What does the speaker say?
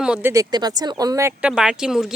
মধ্যে দেখতে পাচ্ছেন অন্য একটা বাটি মুরগি।